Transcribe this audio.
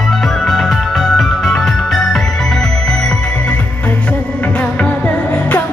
换成那么的。